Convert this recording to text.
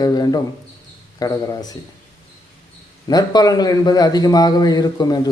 வேண்டும் கடகராசி. நற்பலன்கள் என்பது அதிகமாகவே இருக்கும் என்று.